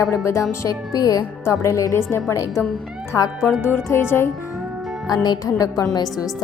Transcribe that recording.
આપણે બદામ શેક પીએ તો આપણે લેડીઝને પણ એકદમ થાક પણ દૂર થઈ જાય અને ઠંડક પણ મહેસૂસ થાય.